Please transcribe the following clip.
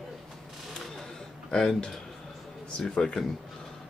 And see if I can.